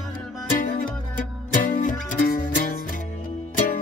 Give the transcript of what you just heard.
Alma y te adora y me hace decir.